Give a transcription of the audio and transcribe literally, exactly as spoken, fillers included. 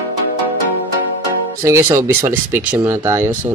So guys, so visual inspection muna tayo. So